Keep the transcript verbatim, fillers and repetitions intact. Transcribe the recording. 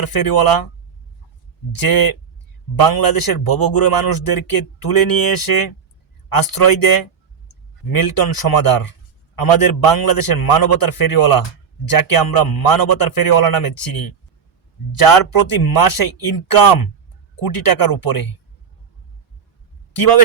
ফেরিওয়ালা, যে বাংলাদেশের ভবঘুরে মানুষদেরকে তুলে নিয়ে এসে আশ্রয় দেয়, মিল্টন সমাদ্দার, আমাদের বাংলাদেশের মানবতার ফেরিওয়ালা, যাকে আমরা মানবতার ফেরিওয়ালা নামে চিনি, যার প্রতি মাসে ইনকাম কোটি টাকার উপরে। কিভাবে?